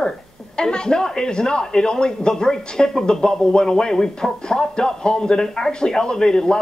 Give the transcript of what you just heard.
It's not. It is not. It only, the very tip of the bubble went away. We propped up homes at an actually elevated level.